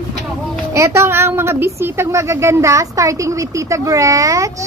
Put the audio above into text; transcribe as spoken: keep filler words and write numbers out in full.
Ito ang mga bisitang magaganda, starting with Tita Gretch.